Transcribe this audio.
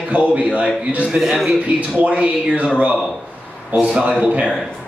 Kobe. Like, you've just been MVP 28 years in a row. Most valuable parent.